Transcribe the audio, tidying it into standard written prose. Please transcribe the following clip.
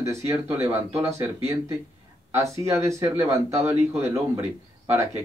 Desierto levantó la serpiente, así ha de ser levantado el Hijo del Hombre, para que